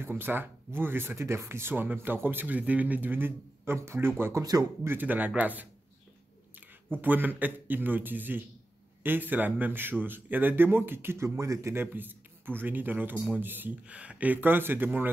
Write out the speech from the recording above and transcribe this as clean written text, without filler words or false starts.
Comme ça, vous ressentez des frissons en même temps, comme si vous étiez devenu un poulet, quoi, comme si vous étiez dans la glace. Vous pouvez même être hypnotisé. Et c'est la même chose. Il y a des démons qui quittent le monde des ténèbres pour venir dans notre monde ici. Et quand ces démons-là